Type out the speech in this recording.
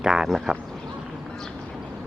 การนะครับ